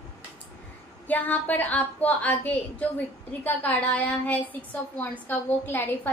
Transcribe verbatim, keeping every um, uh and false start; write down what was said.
यहाँ पर आपको आगे जो विक्ट्री का कार्ड आया है six of wands का, वो क्लैरिफाई।